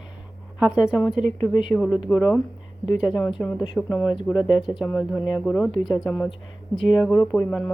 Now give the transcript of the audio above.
Half চা চামচের একটু বেশি হলুদ গুঁড়ো, 2 চা চামচের মতো শুকনো মরিচ গুঁড়ো, 1.5 চা চামচ ধনিয়া গুঁড়ো, 2 চা চামচ জিরা গুঁড়ো, পরিমাণ।